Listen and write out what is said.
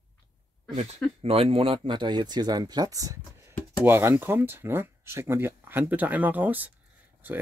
Mit 9 Monaten hat er jetzt hier seinen Platz, wo er rankommt. Ne? Streckt man die Hand bitte einmal raus. So,